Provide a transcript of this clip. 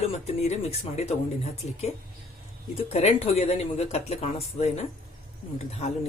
ಮತ್ತು ನೀರು ಮಿಕ್ಸ್ ಮಾಡಿ ತೊಗೊಂಡಿನಿ ಹಚ್ಚಲಿಕ್ಕೆ. ಇದು ಕರೆಂಟ್ ಹೋಗ್ಯದ, ನಿಮಗೆ ಕತ್ಲು ಕಾಣಿಸ್ತದ ಏನ ನೋಡ್ರಿ. ಹಾಲು.